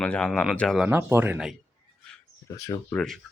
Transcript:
জানালা জানালা পড়ে নাই। এটা হচ্ছে উপরের।